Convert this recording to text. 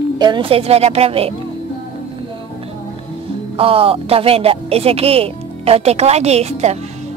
Eu não sei se vai dar pra ver. Ó, tá vendo? Esse aqui é o tecladista.